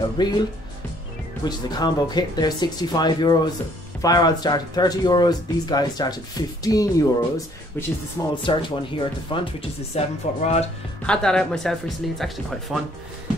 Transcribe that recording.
Reel, which is a combo kit. They're 65 euros. Fly rods start at 30 euros. These guys start at 15 euros, which is the small search one here at the front, which is the 7-foot rod. Had that out myself recently. It's actually quite fun.